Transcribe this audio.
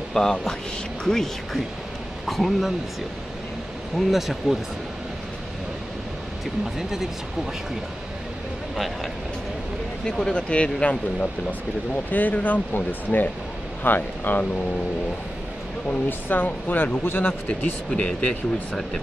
パーが低い低い。こんなんですよ。こんな車高ですよ。っていうか、まあ全体的に車高が低いな。はいはいはい。で、これがテールランプになってますけれども、テールランプもですね、はい、この日産、これはロゴじゃなくてディスプレイで表示されて